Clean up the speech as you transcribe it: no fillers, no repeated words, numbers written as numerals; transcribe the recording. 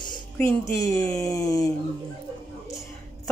Quindi.